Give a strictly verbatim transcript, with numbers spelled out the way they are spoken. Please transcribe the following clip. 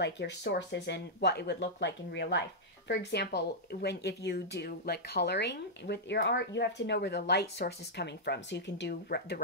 Like your sources and what it would look like in real life. For example, when if you do like coloring with your art, you have to know where the light source is coming from so you can do the